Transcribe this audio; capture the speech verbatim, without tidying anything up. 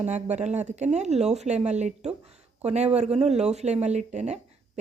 ಚೆನ್ನಾಗಿ ಬರಲ್ಲ. ಅದಕ್ಕೇ ಲೋ ಫ್ಲೇಮಲ್ಲಿಟ್ಟು ಕೊನೆವರೆಗೂ ಲೋ ಫ್ಲೇಮಲ್ಲಿಟ್ಟೇ.